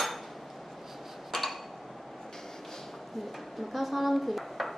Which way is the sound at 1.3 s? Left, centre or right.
Centre.